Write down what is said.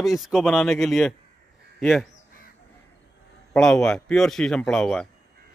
इसको बनाने के लिए ये पड़ा हुआ है, प्योर शीशम पड़ा हुआ है।